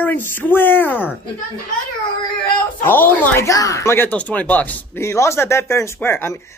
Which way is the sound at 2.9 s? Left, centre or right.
Centre.